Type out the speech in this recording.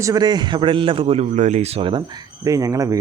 അവിടെ എല്ലാവർക്കും ഒരു വ്ലോഗിലേക്ക് സ്വാഗതം. ഇതേ ഞങ്ങളെ.